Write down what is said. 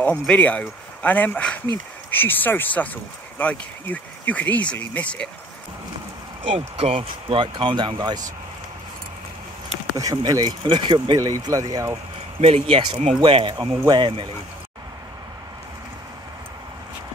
On video. And I mean, she's so subtle. Like, you could easily miss it. Oh God, right, calm down, guys. Look at Millie, look at Millie, bloody hell. Millie, yes, I'm aware, Millie.